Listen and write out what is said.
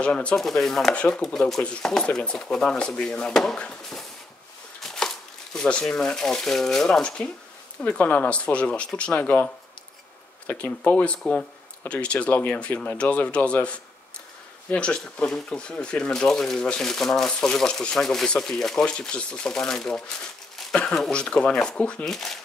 Pokażemy, co tutaj mamy w środku. Pudełko jest już puste, więc odkładamy sobie je na bok. Zacznijmy od rączki. Wykonana z tworzywa sztucznego w takim połysku. Oczywiście z logiem firmy Joseph Joseph. Większość tych produktów firmy Joseph jest właśnie wykonana z tworzywa sztucznego wysokiej jakości, przystosowanej do użytkowania w kuchni.